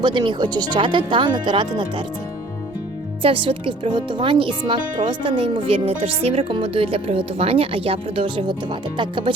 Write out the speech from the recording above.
Будемо їх очищати та натирати на терці. Це швидкий в приготуванні і смак просто неймовірний, тож всім рекомендую для приготування, а я продовжую готувати. Так, кабачки.